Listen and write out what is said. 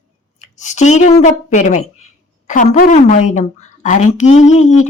ஸ்ரீரங்கப் பெருமை. கம்பராமாயணம் அரங்கேய.